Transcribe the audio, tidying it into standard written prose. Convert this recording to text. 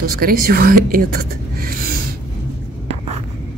То, скорее всего, этот.